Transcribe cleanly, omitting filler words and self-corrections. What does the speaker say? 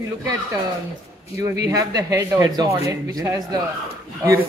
You look at, we have the head also on it, which has the